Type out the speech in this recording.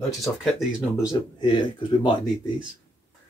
Notice I've kept these numbers up here because we might need these.